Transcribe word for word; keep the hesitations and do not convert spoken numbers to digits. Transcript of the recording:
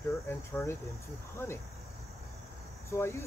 And turn it into honey. So I use